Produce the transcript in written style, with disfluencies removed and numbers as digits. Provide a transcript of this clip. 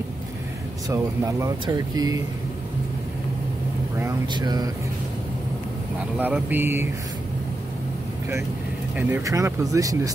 So it's not a lot of turkey, brown chuck, not a lot of beef, okay? And they're trying to position this.